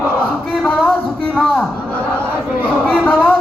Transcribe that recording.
సుఖీ భవ, సుఖీ భవ, సుఖీ భవ.